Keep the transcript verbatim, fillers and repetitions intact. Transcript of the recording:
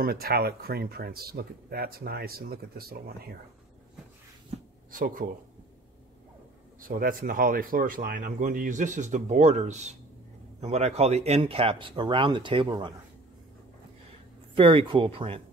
Metallic cream prints. Look at that's nice, and look at this little one here. So cool. So that's in the Holiday Flourish line. I'm going to use this as the borders and what I call the end caps around the table runner. Very cool print.